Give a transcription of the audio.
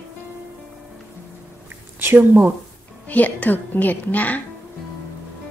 Chương 1. Hiện thực nghiệt ngã.